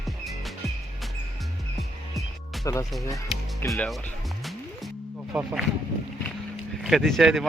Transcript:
चला जाऊया किल्ल्यावर. बाप्पा, कधीच्या आहे ते.